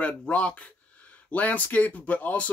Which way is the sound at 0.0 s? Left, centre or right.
Left.